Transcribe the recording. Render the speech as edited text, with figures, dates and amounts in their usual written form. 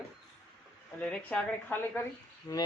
એટલે રિક્ષા આગળ ખાલી કરી ને.